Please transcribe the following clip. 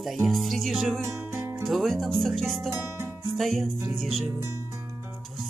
Стоя среди живых, кто в этом со Христом, стоя среди живых, кто